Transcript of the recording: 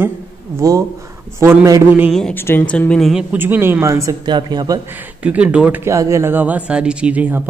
वो फॉर्मेट भी नहीं है, एक्सटेंशन भी नहीं है, कुछ भी नहीं मान सकते आप यहाँ पर, क्योंकि डॉट के आगे लगा हुआ सारी चीज़ें यहाँ पर।